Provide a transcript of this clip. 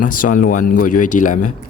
နော် Swan 1ကိုရွေးကြည့်လိုက်မယ်။